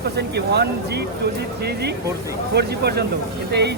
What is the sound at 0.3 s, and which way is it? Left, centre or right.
Speech, right.